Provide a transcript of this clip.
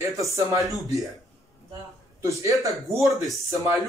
Это самолюбие. Да. То есть это гордость, самолюбие.